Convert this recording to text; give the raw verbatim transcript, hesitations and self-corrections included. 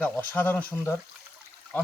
অসাধারণ সুন্দর।